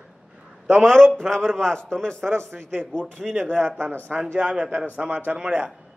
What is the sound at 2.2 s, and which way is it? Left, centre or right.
Speech, right.